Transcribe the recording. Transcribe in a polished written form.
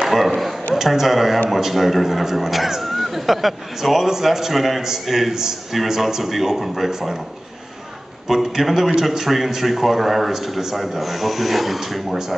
Well, it turns out I am much louder than everyone else. So all that's left to announce is the results of the OpenBreak final. But given that we took 3 3/4 hours to decide that, I hope you'll give me 2 more seconds.